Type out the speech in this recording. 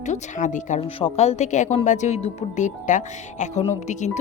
একটু ছাদে, কারণ সকাল থেকে এখন বাজে ওই দুপুর 1:30, এখন অবধি কিন্তু।